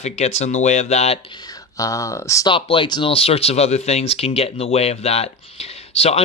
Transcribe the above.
Gets in the way of that. Stoplights and all sorts of other things can get in the way of that. So